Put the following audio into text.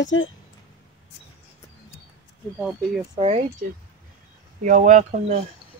It. Don't be afraid. You're welcome to.